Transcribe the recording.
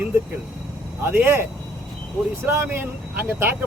இந்துக்கள். அதே ஒரு இஸ்லாமியன் அங்கே.